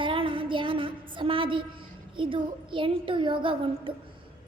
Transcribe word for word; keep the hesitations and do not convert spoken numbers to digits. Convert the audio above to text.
ಧಾರಣ, ಧ್ಯಾನ, ಸಮಾಧಿ ಇದು ಎಂಟು ಯೋಗವುಂಟು.